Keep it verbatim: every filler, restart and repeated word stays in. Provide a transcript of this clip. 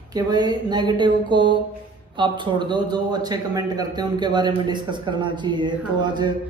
कि भाई नेगेटिव को आप छोड़ दो, जो अच्छे कमेंट करते हैं उनके बारे में डिस्कस करना चाहिए। हाँ। तो आज।